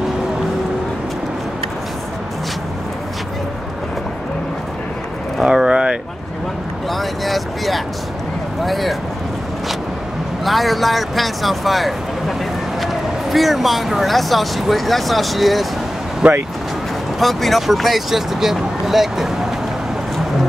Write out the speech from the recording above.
All right. Lying ass biatch. Right here. Liar, liar, pants on fire. Fear monger. That's how she is. Right. Pumping up her base just to get elected.